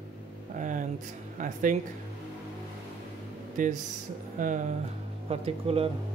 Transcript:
And I think this particular